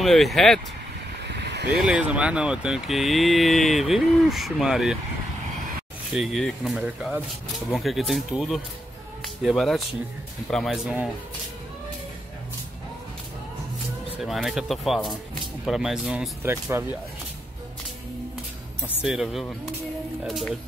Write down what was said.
Eu ir reto? Beleza, mas não, eu tenho que ir. Vixe Maria. Cheguei aqui no mercado. É bom que aqui tem tudo e é baratinho. Comprar mais um. Não sei mais nem o que eu tô falando. Comprar mais uns trecos pra viagem. Uma cera, viu? É doido.